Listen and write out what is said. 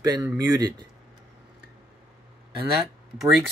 Been muted. And that breaks.